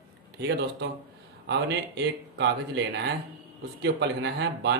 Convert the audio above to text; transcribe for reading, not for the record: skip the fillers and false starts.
ठीक है दोस्तों, आपने एक कागज़ लेना है, उसके ऊपर लिखना है।